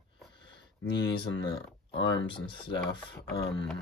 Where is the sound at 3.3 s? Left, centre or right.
Left.